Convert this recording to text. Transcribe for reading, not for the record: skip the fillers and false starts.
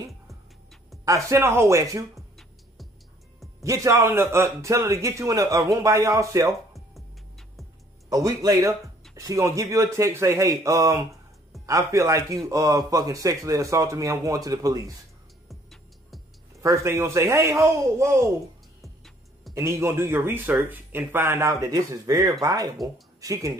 I sent a hoe at you. Get y'all in the, tell her to get you in a room by yourself. A week later, she gonna give you a text, say, hey, I feel like you fucking sexually assaulted me. I'm going to the police. First thing you gonna say, hey, ho, whoa. And then you gonna do your research and find out that this is very viable. She can